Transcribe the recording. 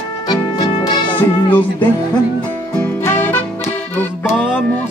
Si nos dejan, nos vamos.